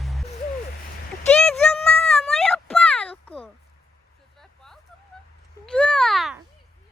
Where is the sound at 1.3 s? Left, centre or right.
Centre.